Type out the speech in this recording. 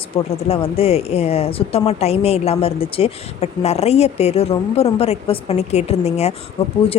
போடுறதுல வந்து சுத்தமாக டைமே இல்லாமல் இருந்துச்சு. பட் நிறைய பேர் ரொம்ப ரொம்ப ரெக்வஸ்ட் பண்ணி கேட்டிருந்தீங்க, உங்கள் பூஜை.